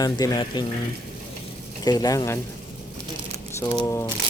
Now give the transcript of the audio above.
Din nating kailangan. So,